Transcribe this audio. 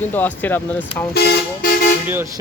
কিন্তু অস্থির, আপনাদের সাউন্ড শোনাবো ভিডিওর।